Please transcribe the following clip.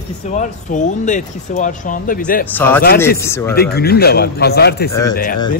Etkisi var, soğuğun da etkisi var şu anda. Bir de pazartesi, Saatin de etkisi var herhalde. bir de günün de var. Pazartesi bir de yani. Evet.